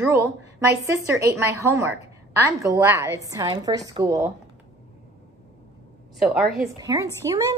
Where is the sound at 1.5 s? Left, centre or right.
Centre.